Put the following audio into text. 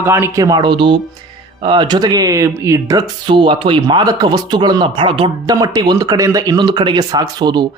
ಸಾಗಾಣಿಕೆ ಮಾಡೋದು, ಜೊತೆಗೆ ಈ ಡ್ರಗ್ಸು ಅಥವಾ ಈ ಮಾದಕ ವಸ್ತುಗಳನ್ನು ಬಹಳ ದೊಡ್ಡ ಮಟ್ಟಿಗೆ ಒಂದು ಕಡೆಯಿಂದ ಇನ್ನೊಂದು ಕಡೆಗೆ ಸಾಗಿಸೋದು.